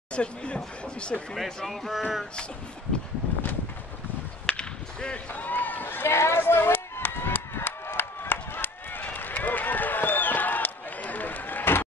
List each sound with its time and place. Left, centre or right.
0.1 s speech: left
1.3 s speech: centre
4.5 s whip: centre
5.3 s speech: left
6.0 s run: left